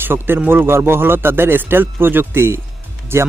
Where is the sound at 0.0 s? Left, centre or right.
Right.